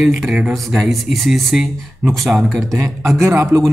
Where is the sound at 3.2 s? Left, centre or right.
Right.